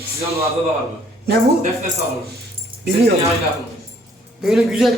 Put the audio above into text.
Sizin odalarda da var bu. Ne bu? Defne sabunu. Biliyorum. Zeytinyağıyla yapılmış. Böyle güzel.